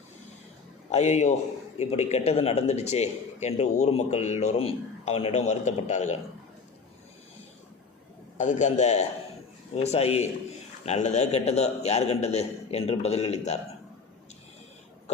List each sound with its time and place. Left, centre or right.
0.9 s a man's voice: left
8.4 s a man's voice: left